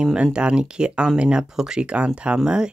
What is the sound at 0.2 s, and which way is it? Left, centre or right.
Speech, right.